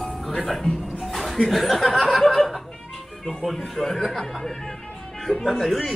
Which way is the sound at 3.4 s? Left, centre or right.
Centre.